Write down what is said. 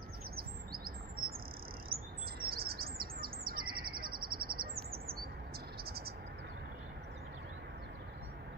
(no speech)